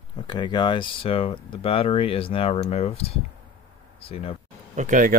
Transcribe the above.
Okay guys, so the battery is now removed. See, no. Okay.